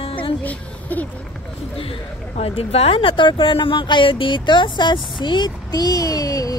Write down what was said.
O, di ba? Na-tour ko na naman kayo dito sa city.